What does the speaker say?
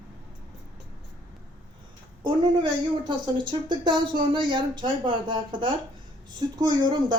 Ununu ve yumurtasını çırptıktan sonra yarım çay bardağı kadar süt koyuyorum.